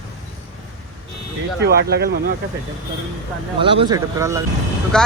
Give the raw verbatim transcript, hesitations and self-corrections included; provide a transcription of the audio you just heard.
स्टेजची वाट लागेल म्हणून अका सेटअप करून चालले. मला पण सेटअप करायला लागेल. तू काय?